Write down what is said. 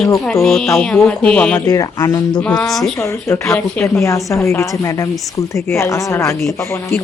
হোক, তো তবুও খুব আমাদের আনন্দ হচ্ছে। তো ঠাকুরটা নিয়ে আসা হয়ে গেছে ম্যাডাম স্কুল থেকে আসার আগেই। কি।